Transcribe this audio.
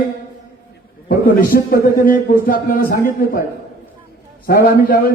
परंतु निश्चित पद्धतीने एक गोष्ट आपल्याला सांगितली पाहिजे. साहेब, आम्ही ज्यावेळी